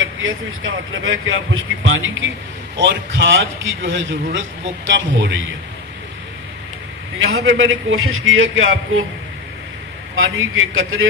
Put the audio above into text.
करती है तो इसका मतलब है कि आप उसकी पानी की और खाद की जो है ज़रूरत वो कम हो रही है। यहाँ पे मैंने कोशिश की है कि आपको पानी के कतरे।